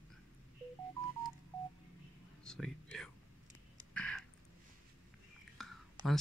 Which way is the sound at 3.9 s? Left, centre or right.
Centre.